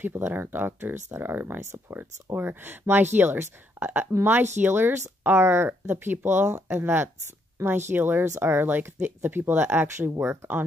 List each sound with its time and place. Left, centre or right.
0.0 s speech: right